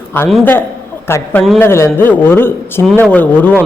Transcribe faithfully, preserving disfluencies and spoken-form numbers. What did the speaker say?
அந்த கட் பண்ணதுலேருந்து ஒரு சின்ன ஒரு உருவம்.